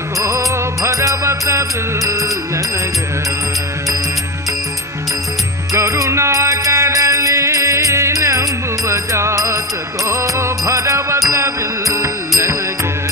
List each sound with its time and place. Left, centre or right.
0.2 s music: right
5.7 s music: right